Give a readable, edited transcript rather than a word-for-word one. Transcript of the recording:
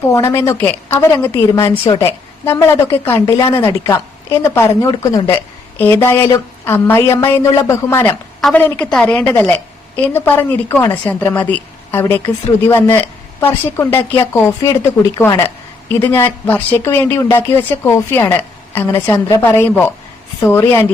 പോണമെന്നൊക്കെ അവരങ്ങ് തീരുമാനിച്ചോട്ടെ, നമ്മൾ അതൊക്കെ കണ്ടില്ലാന്ന് നടിക്കാം എന്ന് പറഞ്ഞു കൊടുക്കുന്നുണ്ട്. ഏതായാലും അമ്മായിയമ്മ എന്നുള്ള ബഹുമാനം അവൾ എനിക്ക് തരേണ്ടതല്ലേ എന്ന് പറഞ്ഞിരിക്കുവാണ് ചന്ദ്രമതി. അവിടേക്ക് ശ്രുതി വന്ന് വർഷയ്ക്കുണ്ടാക്കിയ കോഫി എടുത്ത് കുടിക്കുവാണ്. ഇത് ഞാൻ വർഷയ്ക്ക് വേണ്ടി ഉണ്ടാക്കി വെച്ച കോഫിയാണ്. അങ്ങനെ ചന്ദ്ര പറയുമ്പോ സോറി ആന്റി.